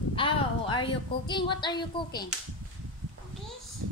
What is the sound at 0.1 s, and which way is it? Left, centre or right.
A woman's voice, centre.